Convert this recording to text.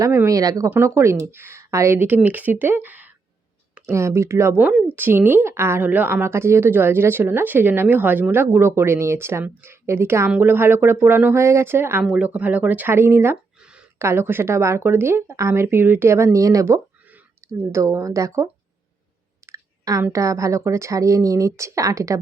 আমি এর আগে কখনো করিনি। আর এদিকে মিক্সিতে বিট লবণ, চিনি আর হলো আমার কাছে যেহেতু জলজিরা ছিল না, সেই জন্য আমি হজমোলা গুঁড়ো করে নিয়েছিলাম। এদিকে আমগুলো ভালো করে পোড়ানো হয়ে গেছে, আমগুলোকে ভালো করে ছাড়িয়ে নিলাম, কালো খোসাটা বার করে দিয়ে আমের পিউরিটি আবার নিয়ে নেব। তো দেখো আমটা ভালো করে ছাড়িয়ে নিয়ে নিচ্ছি, আটিটা।